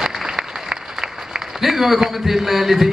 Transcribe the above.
Nu har vi kommit till lite.